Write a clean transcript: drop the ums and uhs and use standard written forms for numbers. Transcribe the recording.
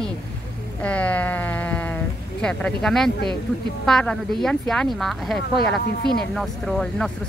Cioè praticamente tutti parlano degli anziani, ma poi alla fin fine il nostro